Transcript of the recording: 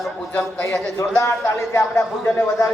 પૂજન કરીએ છીએ. જોરદાર તાલીથી આપણે પૂજનને વધાવી.